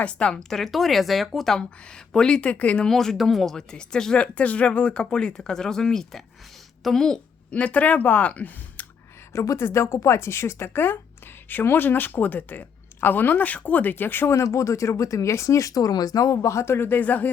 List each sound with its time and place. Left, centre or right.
0.0 s speech: centre
0.3 s speech: centre
2.1 s speech: centre
2.8 s speech: centre
7.5 s speech: left
9.3 s a woman's voice: left
11.4 s speech: left
14.3 s speech: left
17.0 s speech: left